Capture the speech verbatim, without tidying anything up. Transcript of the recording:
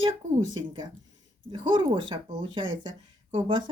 М'якусенька. Хороша виходить ковбаса.